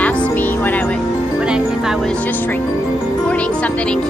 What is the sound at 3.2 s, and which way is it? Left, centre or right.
Speech, centre.